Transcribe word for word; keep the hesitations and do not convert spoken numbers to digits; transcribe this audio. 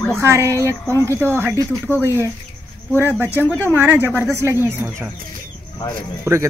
बुखार है, एक पाँव की तो हड्डी टूट को गई है। पूरा बच्चों को तो मारा जबरदस्त लगी है इसमें। पूरे।